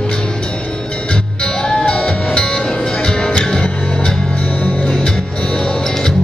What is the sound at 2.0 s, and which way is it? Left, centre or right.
Music, left.